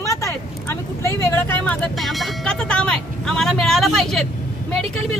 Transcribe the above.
आहेत. आम्ही कुठलंही वेगळं काय मागत नाही. आमचा हक्काचं दाम आहे, आम्हाला मिळायला पाहिजेत. Medical bill.